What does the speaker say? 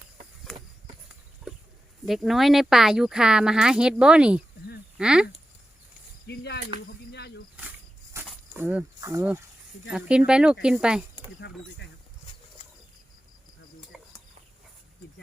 เด็กน้อยในป่ายูคามาหาเห็ดบ่นี่ ฮะ กินหญ้าอยู่ผมกินหญ้าอยู่ เออเออเอากินไปลูกกินไป กินภาพดูใกล้ๆครับ ภาพดูใกล้ กินหญ้า